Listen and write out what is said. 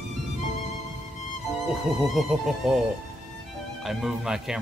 Oh, I moved my camera.